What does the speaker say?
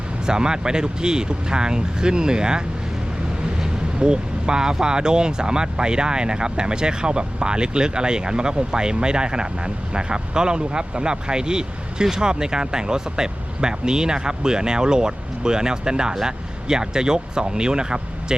สามารถไปได้ทุกที่ทุกทางขึ้นเหนือ บุกป่าฝ่าดงสามารถไปได้นะครับ แต่ไม่ใช่เข้าแบบป่าลึกๆ อะไรอย่างนั้นมันก็คงไปไม่ได้ขนาดนั้นนะครับ ก็ลองดูครับสำหรับใครที่ชื่นชอบในการแต่งรถสเต็ปแบบนี้นะครับ เบื่อแนวโหลด เบื่อแนว standard และอยากจะยก 2 นิ้วนะครับ